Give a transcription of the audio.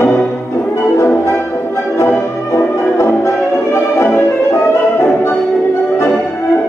(no speech)